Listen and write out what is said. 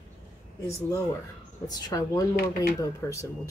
is lower. Let's try one more rainbow person. We'll